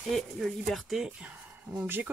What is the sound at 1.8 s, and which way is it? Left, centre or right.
Speech, right.